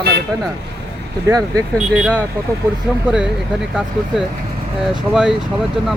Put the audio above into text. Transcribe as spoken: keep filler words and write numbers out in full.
বানাবে, তাই না? তো বিহার দেখছেন যে এরা কত পরিশ্রম করে এখানে কাজ করছে। আহ, সবাই সবার জন্য।